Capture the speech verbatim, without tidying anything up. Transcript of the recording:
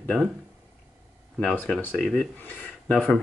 Done. Now it's gonna save it. Now from